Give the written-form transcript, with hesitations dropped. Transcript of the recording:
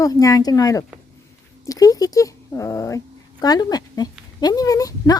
ย่างจังหน่อยลูก กิ๊กกิ๊กกิ๊กโอ้ยก่อนลูกแม่นี่เว้นนี่เว้นนี่เนาะ